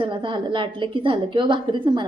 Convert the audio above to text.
चला झालं, लाटलं की झालं, किंवा भाकरीच म्हणा.